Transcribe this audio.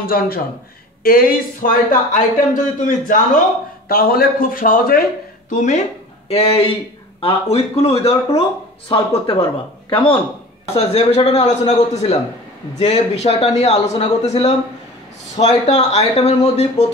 Conjunction. এই ছয়টা item যদি তুমি জানো, তাহলে খুব সহজেই তুমি এই with clue, without clue solve করতে পারবা। কেমন? আচ্ছা, যে বিষয়টা নিয়ে আলোচনা করতেছিলাম, ছয়টা আইটেমের মধ্যে।